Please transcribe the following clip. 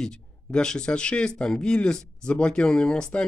ГАЗ-66, там Виллис с заблокированными мостами.